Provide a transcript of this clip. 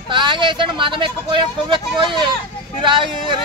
తాగేసాడు, మదం ఎక్కిపోయి కొవ్వెక్కిపోయి.